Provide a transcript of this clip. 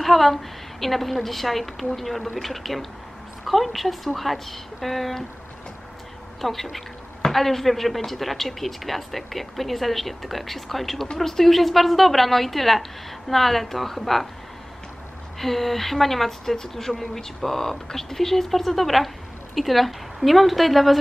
Słuchałam i na pewno dzisiaj po południu albo wieczorkiem skończę słuchać tą książkę. Ale już wiem, że będzie to raczej 5 gwiazdek, jakby niezależnie od tego, jak się skończy, bo po prostu już jest bardzo dobra, no i tyle. No ale to chyba nie ma co tutaj co dużo mówić, bo każdy wie, że jest bardzo dobra. I tyle. Nie mam tutaj dla Was